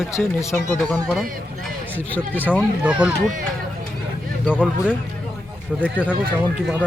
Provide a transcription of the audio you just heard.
হচ্ছে নিঃশঙ্ক দোকানপাড়া, শিবশক্তি সাউন্ড, দখলপুরে। তো দেখতে থাকো কেমন কি বাঁধা।